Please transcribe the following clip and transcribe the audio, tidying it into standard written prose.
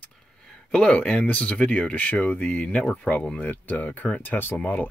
Hello, and this is a video to show the network problem that current Tesla Model